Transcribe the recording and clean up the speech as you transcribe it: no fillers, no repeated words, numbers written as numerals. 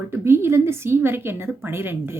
பியிலேருந்து C வரைக்கும் என்னது? 12.